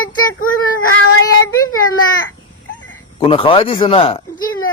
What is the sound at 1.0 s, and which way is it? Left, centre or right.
Child singing, left.